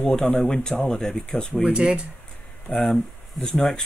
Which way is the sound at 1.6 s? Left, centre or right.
Centre.